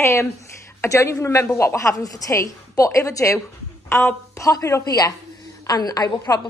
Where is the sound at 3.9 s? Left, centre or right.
Left.